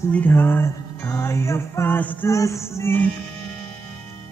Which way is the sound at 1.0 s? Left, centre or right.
Left.